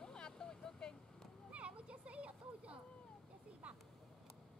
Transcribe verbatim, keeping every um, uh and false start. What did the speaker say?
អាទូចនោះគេ ណែមើលចេះស៊ីអាទូចចេះស៊ីបាត់។